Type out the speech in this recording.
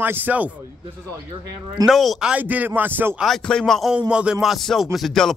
Myself. Oh, this is all your handwriting? No, I did it myself. I claim my own mother and myself, Mr. Della.